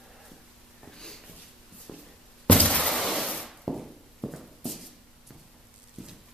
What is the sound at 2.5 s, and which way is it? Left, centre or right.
Shatter, left.